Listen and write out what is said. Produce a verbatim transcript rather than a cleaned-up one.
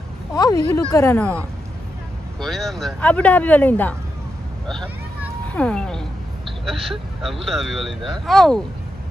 ඔව් විහිළු කරනවා. කොහෙන්ද? අබුඩාබි වල ඉඳන්. හ්ම්. අබුඩාබි වල ඉඳන්? ඔව්.